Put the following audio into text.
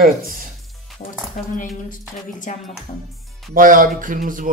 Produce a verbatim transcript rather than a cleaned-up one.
Evet. Portakalın rengini tutturabileceğim bakalım. Bayağı bir kırmızı.